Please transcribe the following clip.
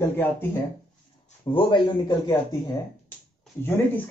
के आती है, वो वैल्यू निकल के आती है यूनिट।